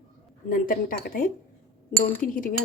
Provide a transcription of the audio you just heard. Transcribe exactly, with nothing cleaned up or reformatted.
नंतर मी टाकत आहे दोन तीन हिरव्या.